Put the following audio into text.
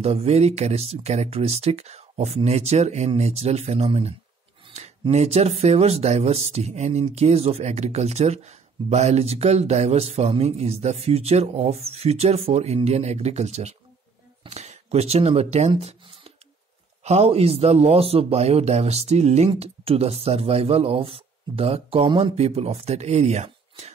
The very characteristic of nature and natural phenomenon. Nature favors diversity, and in case of agriculture, biological diverse farming is the future for Indian agriculture. Question number 10th. How is the loss of biodiversity linked to the survival of the common people of that area?